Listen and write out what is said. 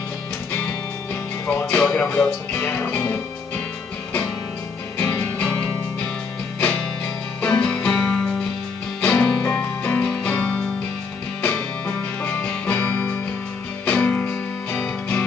If I want to, I can overdub some piano.